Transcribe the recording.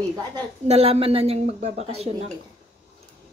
Nalaman na niyang magbabakasyon ako.